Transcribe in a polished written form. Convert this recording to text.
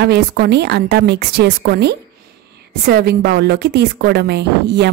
వేసుకొని అంతా మిక్స్ చేసుకొని సర్వింగ్ బౌల్లోకి తీసుకోవడమే.